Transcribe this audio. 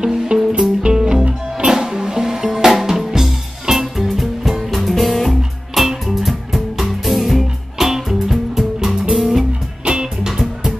(no speech)